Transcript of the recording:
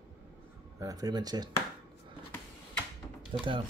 Phía bên trên. Tiếp theo.